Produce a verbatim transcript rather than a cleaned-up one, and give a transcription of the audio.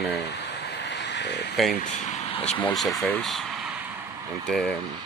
Uh, paint a small surface and um,